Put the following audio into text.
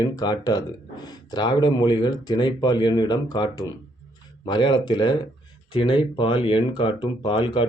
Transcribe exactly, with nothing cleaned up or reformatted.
எண் காட்டாது. திராவிட மொழிகள் திணைப்பால் எண் இடம் காட்டும். மலையாளத்தில் திணை, பால், எண் காட்டும், பால் காட்டும்.